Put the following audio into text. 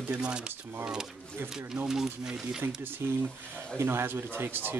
Deadline is tomorrow. If there are no moves made, do you think this team, has what it takes to